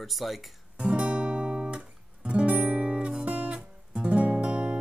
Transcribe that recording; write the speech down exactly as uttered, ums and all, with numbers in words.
It's like.